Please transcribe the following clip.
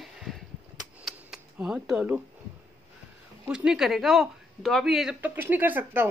हाँ तो कुछ नहीं करेगा वो, डॉबी है जब तक कुछ नहीं कर सकता वो।